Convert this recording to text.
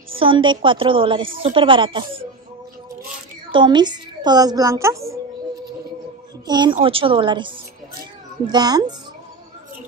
Son de $4, súper baratas. Tommy's, todas blancas, en $8. Vans.